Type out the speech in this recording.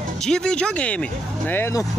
De videogame, né? Não.